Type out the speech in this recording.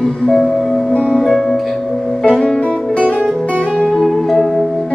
Okay.